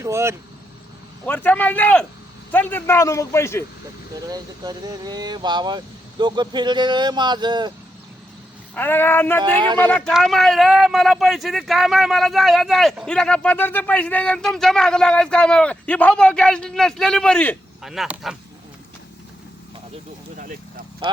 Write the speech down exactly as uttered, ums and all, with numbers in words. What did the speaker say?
वर. वरच्या मजल्यावर चल, तिथं आणू मग पैसे. करायचं कर रे रे बाबा, डोकं फिरले रे माझं. अरे का अण्णा, दे की, मला काम आहे रे, मला पैसे दे, काम आहे मला, जाय जाय. हिला का पदरचे पैसे द्यायचे आणि तुमच्या मागं लागायचं काम आहे? ही भाऊ भाऊ कॅश नसलेली बरी आहे. अण्णा थांब, माझं डोकं झालंय, थांब.